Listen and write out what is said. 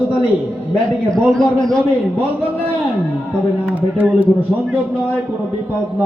Ali batting এ বল করবেন রবিন, বল করলেন, তবে না, ব্যাটে বলে কোনো সংযোগ নয়, কোনো বিপদ নয়।